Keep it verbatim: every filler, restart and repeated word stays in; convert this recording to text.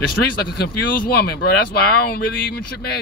The streets like a confused woman, bro. That's why I don't really even trip, man.